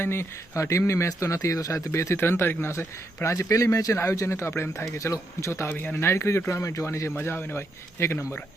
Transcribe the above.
ટીમની મેચ તો નથી, એ તો શાયદ 2થી 3 તારીખના હશે, પણ આજે પહેલી મેચ છે ને આયોજન, તો આપણે એમ થાય કે ચલો જોતા આવીએ. અને night cricket tournament જોવાની જે મજા આવે ને ભાઈ, એક નંબર.